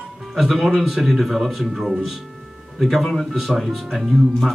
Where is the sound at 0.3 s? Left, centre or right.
Centre.